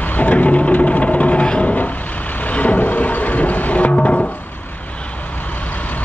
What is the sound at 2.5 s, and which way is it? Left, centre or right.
Vehicle, left.